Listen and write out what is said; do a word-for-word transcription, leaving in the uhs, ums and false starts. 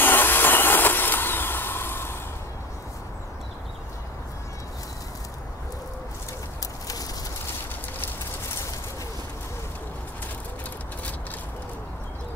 (no speech)